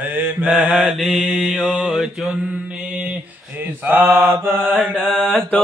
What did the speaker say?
महलियो चुन्नी साबण।